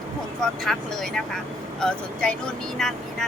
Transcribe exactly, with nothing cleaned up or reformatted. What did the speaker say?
ทุกคนก็ทักเลยนะคะเออสนใจนู่นนี่นั่นนี่นั่น